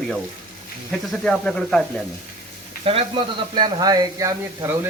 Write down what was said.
घ्यावं, ह्याच्यासाठी आपल्याकडे काय प्लॅन आहे? सगळ्यात महत्त्वाचा प्लॅन हा आहे की आम्ही एक ठरवले.